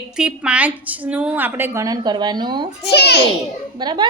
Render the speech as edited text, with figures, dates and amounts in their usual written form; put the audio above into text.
1થી 5નું આપણે ગણન કરવાનું છે, બરાબર?